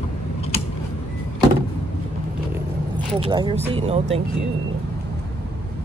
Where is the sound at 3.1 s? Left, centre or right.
Centre.